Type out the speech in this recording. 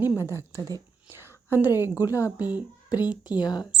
ನಿಮ್ಮದಾಗ್ತದೆ. ಅಂದರೆ ಗುಲಾಬಿ ಪ್ರೀತಿಯ.